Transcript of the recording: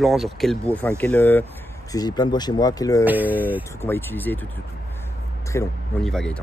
Plan, genre quel bois, enfin quel. Parce que j'ai plein de bois chez moi, quel truc on va utiliser et tout, tout, tout. Très long, on y va Gaëtan.